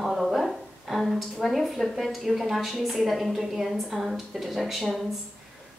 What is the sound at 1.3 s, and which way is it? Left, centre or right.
A woman's voice, centre.